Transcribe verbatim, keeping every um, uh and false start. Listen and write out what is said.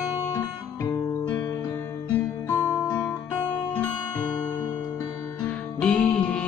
Di.